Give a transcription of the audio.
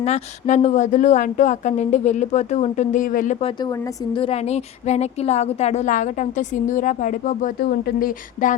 నన్ను వదులు అంటూ అక్కడి నుండి వెళ్ళిపోతూ ఉంటుంది. వెళ్ళిపోతూ ఉన్న సింధూరాని వెనక్కి లాగుతాడు. లాగటంతో సింధూర పడిపోబోతూ ఉంటుంది.